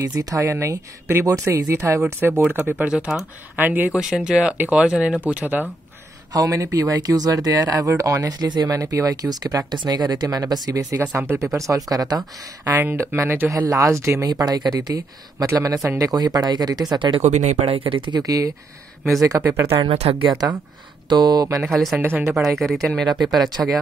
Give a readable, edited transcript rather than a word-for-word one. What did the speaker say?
Easy था या नहीं। प्री बोर्ड से ईजी था I would say, board का पेपर जो था। एंड यही क्वेश्चन जो है एक और जने ने पूछा था, how many PYQs were there. I would honestly say मैंने PYQs की प्रैक्टिस नहीं करी थी, मैंने बस CBSE का sample paper solve करा था। एंड मैंने जो है लास्ट डे में ही पढ़ाई करी थी, मतलब मैंने संडे को ही पढ़ाई करी थी, सैटरडे को भी नहीं पढ़ाई करी थी क्योंकि म्यूज़िक का पेपर था एंड मैं थक गया था। तो मैंने खाली संडे संडे पढ़ाई करी थी एंड मेरा पेपर अच्छा गया।